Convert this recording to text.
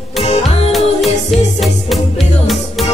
A los 16 cumplidos.